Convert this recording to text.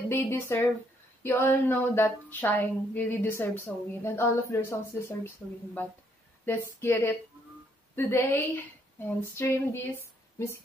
They deserve, you all know that SHINee really deserves a win, and all of their songs deserves a win, but let's get it today and stream this music.